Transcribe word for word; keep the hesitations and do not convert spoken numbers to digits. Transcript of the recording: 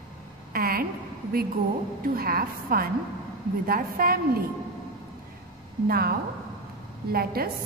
And we go to have fun with our family. Now let us